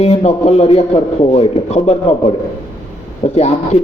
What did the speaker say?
સિંહનો colour એકરખો હોય એટલે ખબર ન પડે. પછી આમથી.